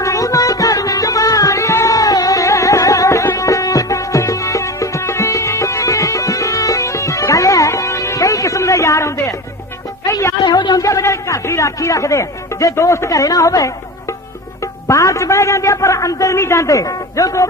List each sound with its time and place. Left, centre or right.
0.0 s music: left
10.4 s a sound: left
10.8 s a man's voice: left